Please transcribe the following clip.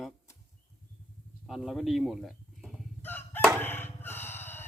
พันธุ์เราก็ดีหมดแหละ